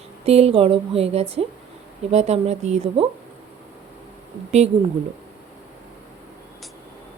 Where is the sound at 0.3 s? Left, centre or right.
Right.